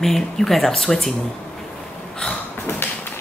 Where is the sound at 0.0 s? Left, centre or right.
Centre.